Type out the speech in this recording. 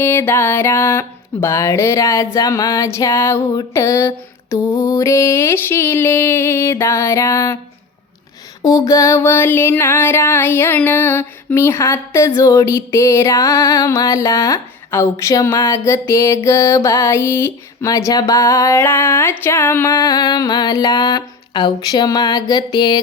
दारा. बाळराजा माझ्या उठ तू रे शिलेदारा. उगवले नारायण मी हात जोडिते रामाला, औक्ष मागते ग बाई माझ्या बाळाच्या मामाला, औक्ष मागते.